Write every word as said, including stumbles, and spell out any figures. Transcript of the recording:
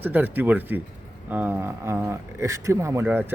धर्तीवरती S T महामंडळाच्या.